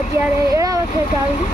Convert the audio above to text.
અત્યારે એળા વખતે આવી.